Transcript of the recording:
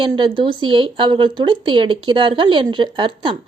என்ற தூசியை அவர்கள் துடைத்து எடுக்கிறார்கள் என்று அர்த்தம்.